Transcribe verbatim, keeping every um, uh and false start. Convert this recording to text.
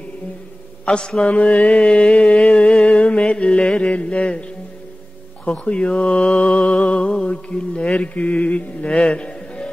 Aslanım eller eller, kokuyor güller güller.